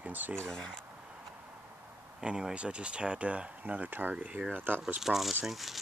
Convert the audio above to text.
You can see it or not. Anyways, I just had another target here I thought was promising.